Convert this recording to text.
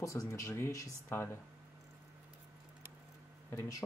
Из нержавеющей стали. Ремешок.